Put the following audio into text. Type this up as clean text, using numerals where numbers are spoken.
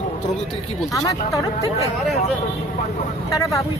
তরফ থেকে কি বলতে? আমার তরফ থেকে তারা বাবুল।